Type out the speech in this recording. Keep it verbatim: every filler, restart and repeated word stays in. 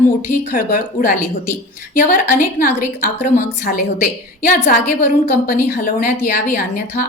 मोठी खळबळ उडाली होती. यावर अनेक नागरिक आक्रमक झाले होते. या जागेवरून कंपनी हलवण्यात यावी, अन्यथा.